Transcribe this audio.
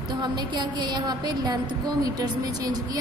तो हमने क्या किया, यहाँ पे लेंथ को मीटर्स में चेंज किया।